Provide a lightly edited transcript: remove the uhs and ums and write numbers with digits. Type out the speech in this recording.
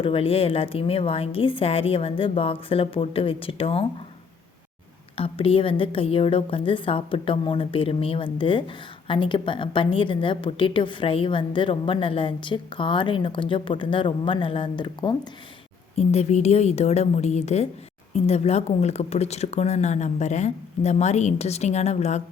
ஒரு வழியாக எல்லாத்தையுமே வாங்கி சாரியை வந்து பாக்ஸில் போட்டு வச்சுட்டோம். அப்படியே வந்து கையோடு உட்காந்து சாப்பிட்டோம் 3 பேருமே வந்து. அன்றைக்கி பண்ணியிருந்த பொட்டேட்டோ ஃப்ரை வந்து ரொம்ப நல்லா இருந்துச்சு. காரம் இன்னும் கொஞ்சம் போட்டிருந்தா ரொம்ப நல்லா இருந்திருக்கும். இந்த வீடியோ இதோட முடியுது. இந்த விலாக் உங்களுக்கு பிடிச்சிருக்குன்னு நான் நம்புகிறேன். இந்த மாதிரி இன்ட்ரெஸ்டிங்கான விலாக்.